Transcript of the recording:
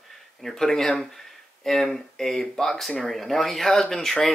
And you're putting him in a boxing arena. Now, he has been training.